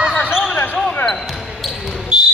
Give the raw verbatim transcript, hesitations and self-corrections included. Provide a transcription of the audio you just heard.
Over there, over.